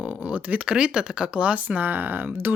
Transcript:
От відкрита, така класна, дуже.